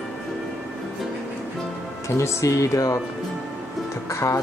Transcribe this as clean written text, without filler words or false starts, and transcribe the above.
Can you see the card?